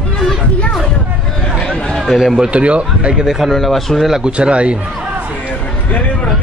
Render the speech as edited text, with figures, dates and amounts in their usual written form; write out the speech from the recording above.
El envoltorio hay que dejarlo en la basura y la cuchara ahí.